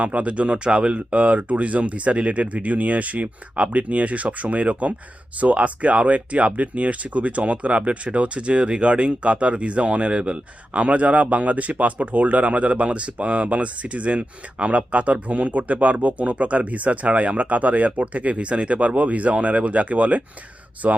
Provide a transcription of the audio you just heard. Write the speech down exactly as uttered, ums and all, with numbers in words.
আপনাদের জন্য travel tourism visa related video নিয়ে আসি, আপডেট নিয়ে আসি সবসময় এরকম। সো আজকে আরও একটি আপডেট নিয়ে এসেছি, খুবই চমৎকার আপডেট। সেটা হচ্ছে যে regarding Qatar visa on arrival. আমরা যারা বাংলাদেশি পাসপোর্ট হোল্ডার, আমরা যারা বাংলাদেশি বাংলাদেশি সিটিজেন, আমরা কাতার ভ্রমণ করতে পারবো কোনো প্রকার ভিসা ছাড়াই। আমরা কাতার এয়ারপোর্ট থেকে ভিসা নিতে পারবো, visa on arrival যাকে বলে। সো।